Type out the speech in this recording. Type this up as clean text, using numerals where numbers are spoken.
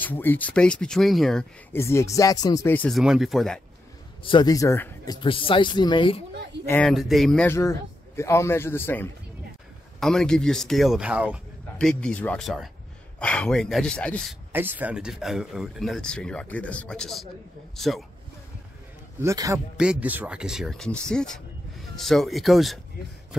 Each space between here is the exact same space as the one before that. So these are, it's precisely made, and they all measure the same. I'm gonna give you a scale of how big these rocks are. Oh, wait, I just found another strange rock. Look at this, watch this. So, look how big this rock is here. Can you see it? So it goes from